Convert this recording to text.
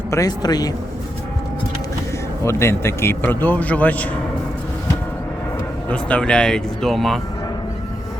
Пристрої. Один такий продовжувач. Доставляють вдома.